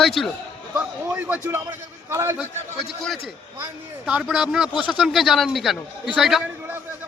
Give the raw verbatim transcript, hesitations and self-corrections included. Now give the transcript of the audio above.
হয়েছিল? ওই করছিল, আমরা গালাগালি বলছি করেছে, তারপরে আপনারা প্রশাসনকে জানাননি কেন বিষয়টা?